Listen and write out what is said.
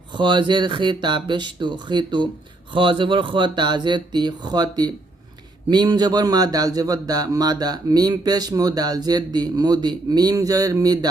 খ জের খি তা পেশ তু খিতু, খ জবর খ তা জের তি খতি, মিম জবর মা দাল জবর দা মাদা, মিম পেশ মু দাল জের দি মুদি, মিম জের মি।